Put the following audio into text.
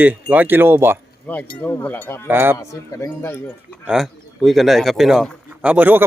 100 กิโลบ่ 100 กิโลพุ่นล่ะครับ ครับ 150 ก็ยังได้อยู่ อ่ะ คุยกันได้ครับพี่น้อง เอาเบอร์โทรครับ